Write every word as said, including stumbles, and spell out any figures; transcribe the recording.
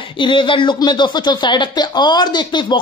Eraser look में दोस्तों। चलो साइड रखते हैं और देखते हैं इस बॉक्स।